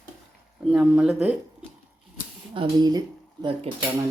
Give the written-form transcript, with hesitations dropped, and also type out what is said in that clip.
നമ്മളിത് അവിയൽ ഇതാക്കിയിട്ടാണ്.